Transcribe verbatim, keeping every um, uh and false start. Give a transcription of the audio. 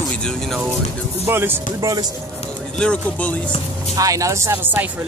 We do, you know what we do. We bullies, we bullies. Lyrical bullies. All right, now let's have a cipher.